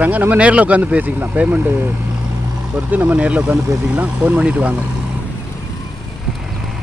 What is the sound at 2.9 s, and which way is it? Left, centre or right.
Speech, right.